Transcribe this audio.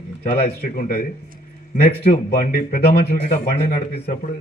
చాలా స్ట్రిక్ట్ ఉంటుంది. నెక్స్ట్ బండి, పెద్ద మనుషులు గిట్ట బండి నడిపిస్తప్పుడు.